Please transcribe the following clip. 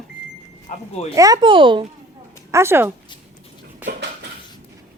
আপু কই? এ আপু আসো।